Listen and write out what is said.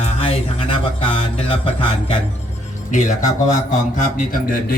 ให้ทางคณะกรรมการได้รับประทานกัน นี่แหละครับก็ว่ากองทัพนี่ต้องเดินด้วย